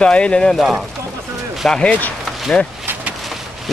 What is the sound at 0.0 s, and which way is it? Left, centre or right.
Speech, centre.